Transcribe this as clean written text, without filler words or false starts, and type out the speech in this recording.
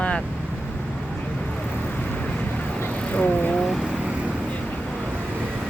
าก โอ้